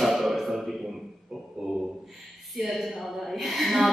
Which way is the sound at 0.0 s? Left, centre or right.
Centre.